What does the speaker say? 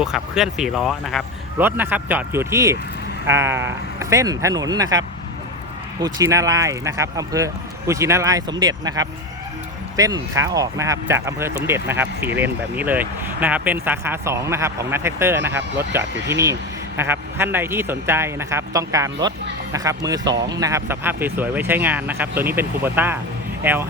ขับเคลื่อน4ล้อนะครับรถนะครับจอดอยู่ที่ เส้นถนนนะครับ กุฉินารายณ์นะครับอำเภอกุฉินารายณ์สมเด็จนะครับ เส้นขาออกนะครับจากอำเภอสมเด็จนะครับสี่เลนแบบนี้เลยนะครับ เป็นสาขา2นะครับของนัทแทรกเตอร์นะครับรถจอดอยู่ที่นี่นะครับ ท่านใดที่สนใจนะครับต้องการรถนะครับมือ2นะครับสภาพสวยๆไว้ใช้งานนะครับ ตัวนี้เป็นคูโบต้า L